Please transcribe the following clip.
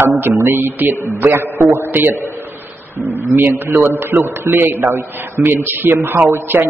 ឹងជំនីទៀត វះពោះទៀត មានខ្លួនធ្លុះធ្លាយដោយមានឈាមហូរចេញ។